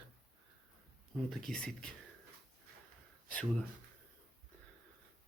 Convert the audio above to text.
Ось такі сітки. Всюди.